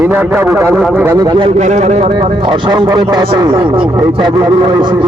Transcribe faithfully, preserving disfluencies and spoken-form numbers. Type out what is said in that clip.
মিনার তাবু, ডানে খেয়াল করেন, অসংখ্য তাবু। এই তাবুগুলো।